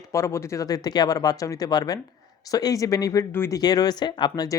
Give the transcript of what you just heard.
পরবর্তীতে তাদের থেকে আবার বাচ্চাও নিতে পারবেন। সো এই যে বেনিফিট দুই দিকেই রয়েছে, আপনার।